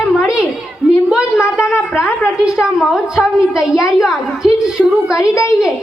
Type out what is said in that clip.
મળી લીંબોજ માતાના પ્રાણ પ્રતિષ્ઠા મહોત્સવની તૈયારીઓ આજથી જ શરૂ કરી દઈએ.